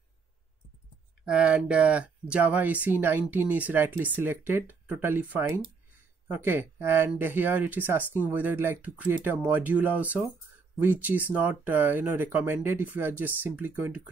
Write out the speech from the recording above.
And Java SE 19 is rightly selected, totally fine. Okay, and here it is asking whether you'd like to create a module also, which is not recommended if you are just simply going to